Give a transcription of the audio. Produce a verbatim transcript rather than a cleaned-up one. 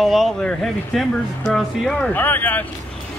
All their heavy timbers across the yard. All right, guys.